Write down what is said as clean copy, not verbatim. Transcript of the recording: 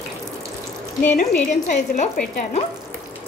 నేను మీడియం సైజులో పెట్టాను.